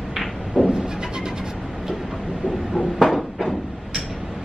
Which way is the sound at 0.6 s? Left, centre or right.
Right.